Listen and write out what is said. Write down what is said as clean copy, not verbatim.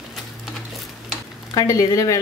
കണ്ടില്ലേ, ഇതിലെ